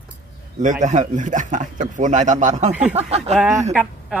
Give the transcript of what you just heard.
លើកតែចុកពួនដៃតាន់បាត់ កាត់។